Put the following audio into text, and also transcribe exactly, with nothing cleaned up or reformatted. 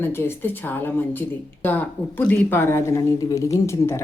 చేస్తే చాలా మంచిది. ఉప్పు దీపారాధన అనేది వెలిగించిన తర్వాత.